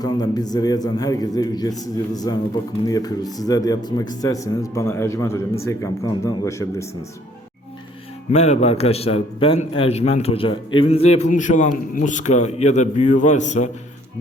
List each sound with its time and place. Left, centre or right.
0.0 s a man's voice: centre
8.3 s a man's voice: left